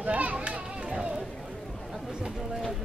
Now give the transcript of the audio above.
A to.